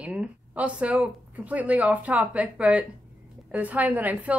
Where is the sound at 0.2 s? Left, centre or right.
Right.